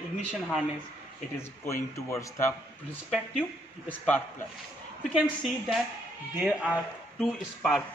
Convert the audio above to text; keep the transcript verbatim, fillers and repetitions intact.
Ignition harness, it is going towards the respective spark plug. We can see that there are two spark.